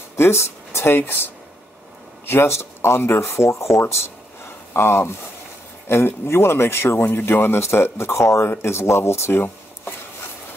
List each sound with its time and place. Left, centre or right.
0.1 s speech: left
1.0 s speech: left
2.2 s speech: left
4.7 s speech: left